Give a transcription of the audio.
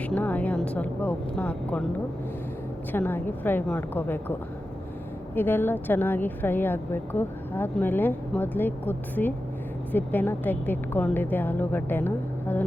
ಹಾಗೆ ಒಂದು ಸ್ವಲ್ಪ ಉಪ್ಪನ್ನ ಹಾಕ್ಕೊಂಡು ಚೆನ್ನಾಗಿ ಫ್ರೈ ಮಾಡ್ಕೋಬೇಕು. ಇದೆಲ್ಲ ಚೆನ್ನಾಗಿ ಫ್ರೈ ಆಗಬೇಕು. ಆದಮೇಲೆ ಮೊದಲೇ ಕುದಿಸಿ ಸಿಪ್ಪೆನ ತೆಗೆದಿಟ್ಕೊಂಡಿದ್ದೆ ಆಲೂಗಡ್ಡೆನ, ಅದನ್ನು.